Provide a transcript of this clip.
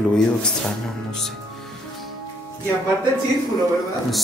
Fluido extraño, no sé. Y aparte el círculo, ¿verdad?